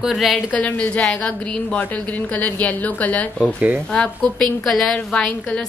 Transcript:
आपको red colour मिल जाएगा, green, bottle green colour, yellow colour, okay, और आपको pink colour, wine colour.